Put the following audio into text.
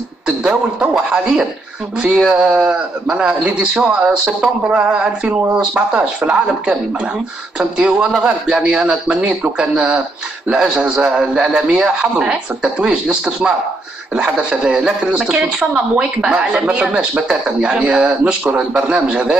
تتداول توا حاليا في معناها l'édition سبتمبر 2017 في العالم كامل معناها، فهمتي؟ والله غالب، يعني أنا تمنيت لو كان الأجهزة الإعلامية حضروا في التتويج لاستثمار الحدث هذا، لكن ما كانت فما مواكبة إعلامية، ما فماش بتاتا. يعني نشكر البرنامج هذا.